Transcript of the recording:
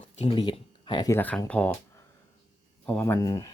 จิ้งหรีดให้อาทิตย์ละครั้งพอ เพราะว่ามัน